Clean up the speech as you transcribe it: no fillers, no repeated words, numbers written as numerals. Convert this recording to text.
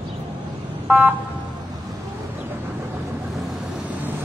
(no speech)